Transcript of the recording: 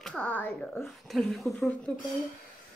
Te-ai lovit cu portocalul?